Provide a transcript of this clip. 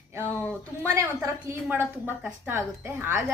ತುಂಬಾನೇ ಒಂಥರ ಕ್ಲೀನ್ ಮಾಡೋದು ತುಂಬ ಕಷ್ಟ ಆಗುತ್ತೆ. ಹಾಗಾಗಿ.